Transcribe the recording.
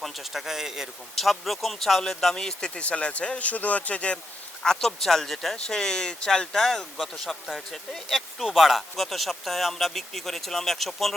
50 টাকা এরকম। সব রকম চাউলের দামই স্থিতিশীল আছে, শুধু হচ্ছে যে আতপ চাল যেটা, সেই চালটা গত সপ্তাহে চেয়ে একটু বাড়া। গত সপ্তাহে আমরা বিক্রি করেছিলাম 115।